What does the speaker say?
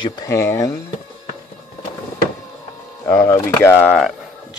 Japan. We got